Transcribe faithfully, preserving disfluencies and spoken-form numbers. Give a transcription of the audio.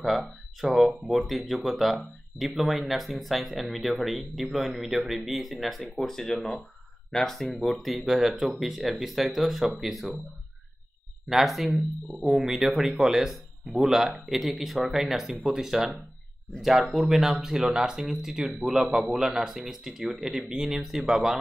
সহ ভর্তির যোগ্যতা, Diploma in Nursing Science and Midwifery, Diploma in Midwifery, B S C Nursing কোর্সের জন্য নার্সিং ভর্তি দু হাজার চব্বিশ এর বিস্তারিত সব কিছু। নার্সিং ও মিডওয়াইফারি কলেজ ভোলা, এটি একটি সরকারি নার্সিং প্রতিষ্ঠান, যার পূর্বে নাম ছিল নার্সিং ইনস্টিটিউট ভোলা বা ভোলা নার্সিং ইনস্টিটিউট। এটি বিএনএমসি বা বাংলা।